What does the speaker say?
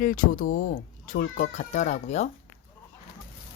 줘도 좋을 것 같더라고요.